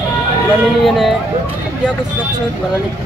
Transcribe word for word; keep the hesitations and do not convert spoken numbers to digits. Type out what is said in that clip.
बनाने नहीं है, कुतिया को सुरक्षित बनाने।